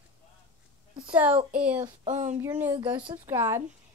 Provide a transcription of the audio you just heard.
So if you're new, go subscribe.